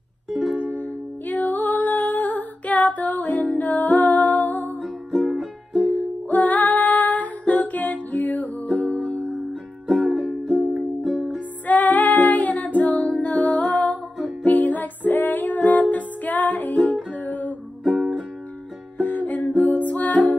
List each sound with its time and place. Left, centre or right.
0.6 s music: left
5.2 s music: centre
5.9 s music: left
9.8 s music: centre
11.6 s music: left
17.8 s music: centre
18.9 s music: left